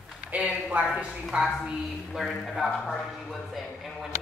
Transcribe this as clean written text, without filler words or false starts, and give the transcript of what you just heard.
In Black History class, we learned about Carter G. Woodson, and when he